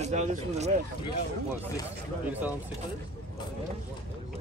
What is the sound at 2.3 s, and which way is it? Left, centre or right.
Speech, centre.